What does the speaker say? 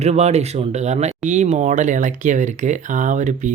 ഒരുപാട് ഇഷ്യൂ ഉണ്ട്. കാരണം ഈ മോഡൽ ഇളക്കിയവർക്ക് ആ ഒരു